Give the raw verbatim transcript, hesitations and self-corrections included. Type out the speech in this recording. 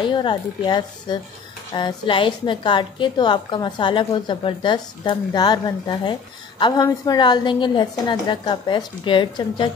और आधी प्याज स्लाइस में काट के, तो आपका मसाला बहुत ज़बरदस्त दमदार बनता है। अब हम इसमें डाल देंगे लहसुन अदरक का पेस्ट डेढ़ चमचा।